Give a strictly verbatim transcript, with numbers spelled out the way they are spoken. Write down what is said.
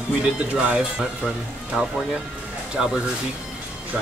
We did the drive, went from California to Albuquerque.